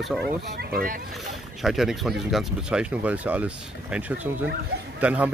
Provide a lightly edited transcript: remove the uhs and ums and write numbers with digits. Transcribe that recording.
Besser aus, weil ich halte ja nichts von diesen ganzen Bezeichnungen, weil es ja alles Einschätzungen sind. Dann haben